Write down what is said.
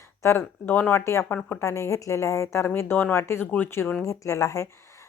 तर 2 वाटी आपण फुटाणे घेतलेले आहे, तर मी 2 वाटीच गूळ चिरून घेतलेला आहे.